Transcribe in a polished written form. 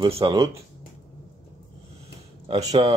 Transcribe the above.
Vă salut! Așa.